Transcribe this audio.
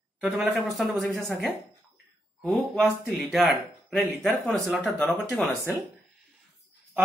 তো তোমালোকে প্ৰশ্নটো বুজি পাইছা চাগে। Who was the leader, মানে লিডাৰ কোন আছিল, অৰ্থাৎ দলপতি কোন আছিল?